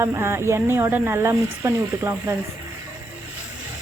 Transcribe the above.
எண்ணெயோட நல்லா மிக்ஸ் பண்ணி விட்டுக்கலாம் ஃப்ரெண்ட்ஸ்.